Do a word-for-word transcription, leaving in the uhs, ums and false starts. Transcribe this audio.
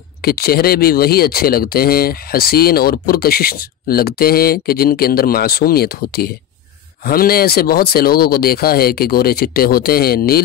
कि चेहरे भी वही अच्छे लगते हैं, हसीन और पुरकशिश लगते हैं कि जिनके अंदर मासूमियत होती है। हमने ऐसे बहुत से लोगों को देखा है कि गोरे चिट्टे होते हैं, नीले।